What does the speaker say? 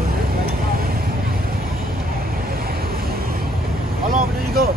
How long do you go?